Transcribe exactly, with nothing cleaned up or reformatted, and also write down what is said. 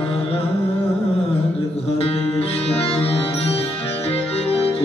ঘরে।